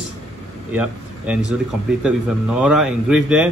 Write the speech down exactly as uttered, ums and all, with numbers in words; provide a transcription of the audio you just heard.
Yep, and it's already completed with a menorah engraved there.